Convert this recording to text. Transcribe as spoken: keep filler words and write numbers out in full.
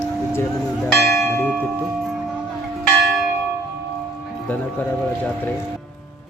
ವಿಜೃಂಭಣೆಯಿಂದ ನಡೆಯುತ್ತಿತ್ತು. ದನಕರಗಳ ಜಾತ್ರೆ.